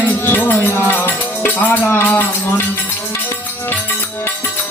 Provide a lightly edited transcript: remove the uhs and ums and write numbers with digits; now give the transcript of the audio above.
Soya આરામન.